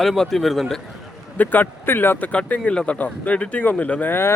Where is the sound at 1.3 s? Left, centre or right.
Left.